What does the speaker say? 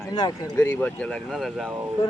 नाही खरं. गरीबाच्या लग्नाला जावं.